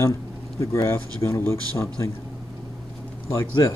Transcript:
The graph is going to look something like this.